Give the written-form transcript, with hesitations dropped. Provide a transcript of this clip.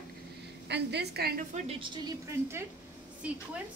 And this kind of a digitally printed sequins.